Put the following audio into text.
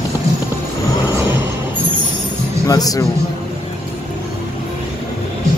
Let's see.